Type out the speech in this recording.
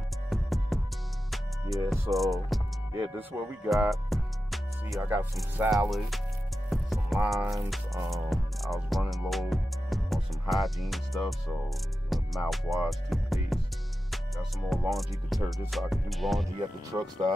Yeah, so yeah, this is what we got. See, I got some salad, some limes. I was running low on some hygiene stuff, so mouthwash, toothpaste. Got some more laundry detergent so I can do laundry at the truck stop.